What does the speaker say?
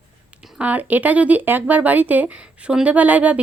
আর এটা যদি একবার বাড়িতে সন্ধেবেলায় বা